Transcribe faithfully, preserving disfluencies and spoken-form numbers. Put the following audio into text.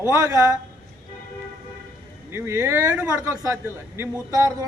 ಅವಾಗ ನೀವು ಏನು ಮಾಡ್ಕೋಕ್ ಸಾಧ್ಯ ಇಲ್ಲ. ನಿಮ್ಮ ಉತ್ತಾರದ.